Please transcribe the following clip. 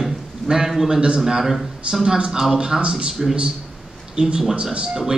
Man, woman, doesn't matter. Sometimes our past experience influence us, the way.